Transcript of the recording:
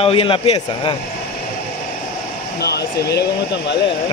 Bien la pieza. Ah. No, se mira cómo tambalea, ¿eh?